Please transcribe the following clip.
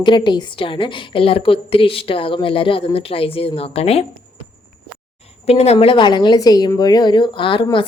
ടേസ്റ്റാണ്. എല്ലാവർക്കും ഒത്തിരി ഇഷ്ടമാകും. എല്ലാവരും അതൊന്ന് ട്രൈ ചെയ്ത് നോക്കണേ. പിന്നെ നമ്മൾ വളങ്ങൾ ചെയ്യുമ്പോൾ ഒരു 6 മാസം.